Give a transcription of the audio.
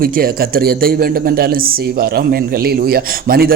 கர்த்தர் எதை வேண்டுமென்றாலும் செய்வார். ஆமென். ஹல்லேலூயா. மனிதர்.